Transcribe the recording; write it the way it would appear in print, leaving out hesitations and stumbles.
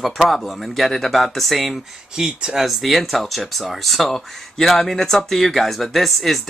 A problem and get it about the same heat as the Intel chips are. So, you know, I mean, it's up to you guys, but this is